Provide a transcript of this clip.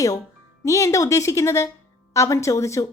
നീ എന്താ ഉദ്ദേശിക്കുന്നത്? അവൻ ചോദിച്ചു.